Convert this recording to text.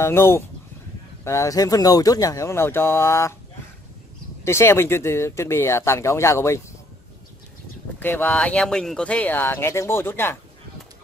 Ngầu và thêm phần ngầu chút nhỉ, thêm phần ngầu cho cái xe mình chuẩn bị tặng cho ông già của mình. Ok, và anh em mình có thể nghe tiếng bô chút nha.